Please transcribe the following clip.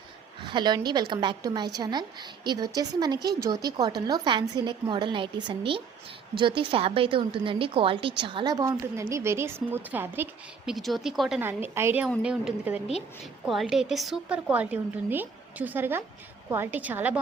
Hello అండి, welcome back to my channel. ఇది వచ్చేసి మనకి జ్యోతి కాటన్లో fancy neck model nighties అండి. జ్యోతి ఫ్యాబ్ అయితే ఉంటుందండి. క్వాలిటీ చాలా బాగుంటుందండి. Very smooth fabric. మీకు జ్యోతి కాటన్ అన్ని ఐడియా ఉండే ఉంటుంది కదండి. క్వాలిటీ అయితే సూపర్ క్వాలిటీ ఉంటుంది. చూసారుగా, క్వాలిటీ చాలా బాగుంటుంది.